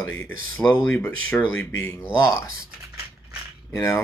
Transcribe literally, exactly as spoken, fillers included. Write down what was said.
Is slowly but surely being lost. You know?